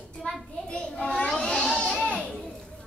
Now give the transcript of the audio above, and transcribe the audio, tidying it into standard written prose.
Det var det.